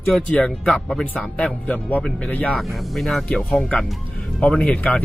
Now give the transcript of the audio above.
เจ้อเจียงกลับมาเป็น3แต้มของเดิมผมว่าเป็นไปได้ยากนะครับไม่น่าเกี่ยวข้องกัน เพราะมันเหตุการณ์